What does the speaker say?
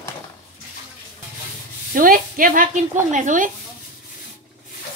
ซุยเก็บผักกินกุ้งหน่อยซุย